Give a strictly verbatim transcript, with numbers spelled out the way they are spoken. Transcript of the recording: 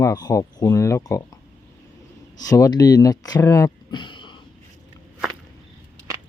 ว่าขอบคุณแล้วก็ สวัสดีนะครับ